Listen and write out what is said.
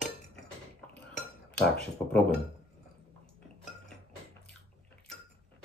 Так, сейчас попробуем.